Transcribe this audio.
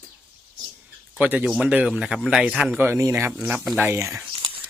ก็จะอยู่เหมือนเดิมนะครับบันไดท่านก็นี่นะครับ นับบันไดอ่ะ